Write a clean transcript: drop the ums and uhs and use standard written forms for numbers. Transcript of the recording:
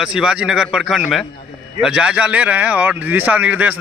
शिवाजीनगर प्रखंड में जायजा ले रहे हैं और दिशा निर्देश।